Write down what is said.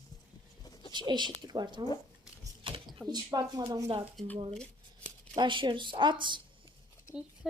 Hiç eşitlik var, tamam. Hiç bakmadan da attım bu arada. Başlıyoruz. At.